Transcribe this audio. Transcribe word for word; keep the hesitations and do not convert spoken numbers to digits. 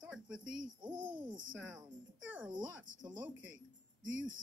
Start with the ol sound. There are lots to locate. Do you